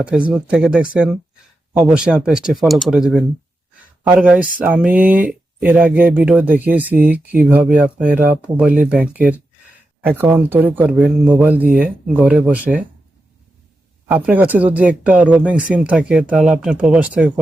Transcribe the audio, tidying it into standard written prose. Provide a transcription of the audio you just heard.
Facebook থেকে দেখছেন অবশ্যই আমার পেজটি ফলো করে দিবেন। আর গাইস, আমি এর আগে ভিডিও দেখিয়েছি কিভাবে আপনারা পূবালী ব্যাংকের অ্যাকাউন্ট তৈরি করবেন মোবাইল দিয়ে ঘরে বসে। আপনার কাছে যদি একটা রোমিং সিম থাকে তাহলে আপনার প্রবাস থেকে।